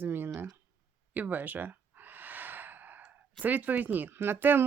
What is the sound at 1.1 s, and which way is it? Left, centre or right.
Gasp, right.